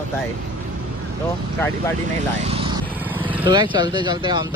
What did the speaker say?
होता है, तो गाड़ी वाड़ी नहीं लाए। तो गाइस चलते चलते हम।